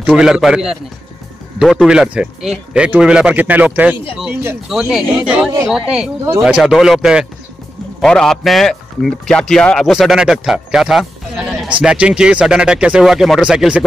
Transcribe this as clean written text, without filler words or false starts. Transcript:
Two wheeler पर? दो two wheeler थे। एक टू व्हीलर पर कितने लोग थे? दो थे। अच्छा, दो लोग थे। और आपने क्या किया? वो सडन अटैक था, क्या था? स्नैचिंग की। सडन अटैक कैसे हुआ कि मोटरसाइकिल से?